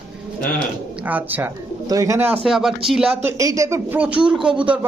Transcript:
হ্যাঁ। আচ্ছা, তো এখানে আছে আবার চিলা। তো এই টাইপের প্রচুর কবুতর।